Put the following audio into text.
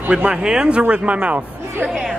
With my hands or with my mouth? With your hands.